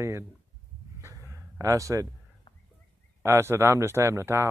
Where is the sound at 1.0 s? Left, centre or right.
Right.